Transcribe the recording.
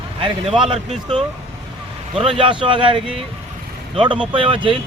ఆయనకు నివాళులర్పిస్తూ గుర్రం జాషువా గారికి 130వ జయంతి.